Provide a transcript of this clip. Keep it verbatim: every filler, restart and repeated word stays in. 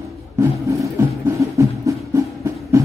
(no speech)